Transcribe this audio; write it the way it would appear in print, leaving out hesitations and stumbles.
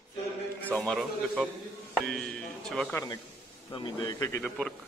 Sau maro, de fapt. E ceva carne. N-am idee, cred că e de porc.